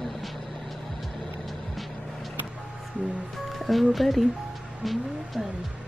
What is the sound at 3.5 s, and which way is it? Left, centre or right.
Music, centre.